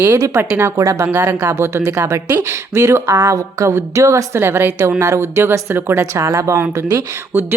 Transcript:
ఏది పట్టినా కూడా బంగారం కాబోతుంది. కాబట్టి వీరు ఆ ఒక్క ఉద్యోగస్తులు ఎవరైతే ఉన్నారో ఉద్యోగస్తులు కూడా చాలా బాగుంటుంది.